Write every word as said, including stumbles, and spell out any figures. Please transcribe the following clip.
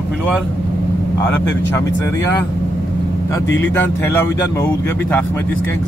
ვარ, არაფერი ჩამიწერია და დილიდან თელავიდან მოუდგებით ახმეტისკენ.